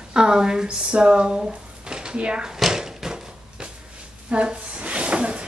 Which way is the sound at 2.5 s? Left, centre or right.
Centre.